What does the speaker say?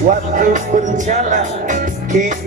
Waktu berjalan.